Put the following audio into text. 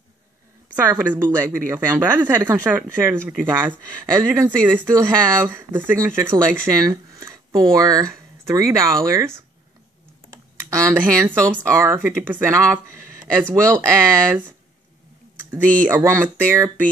Sorry for this bootleg video, fam, but I just had to come share this with you guys. As you can see, they still have the signature collection for $3. The hand soaps are 50% off, as well as the aromatherapy.